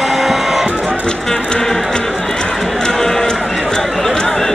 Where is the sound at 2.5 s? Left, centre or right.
Centre.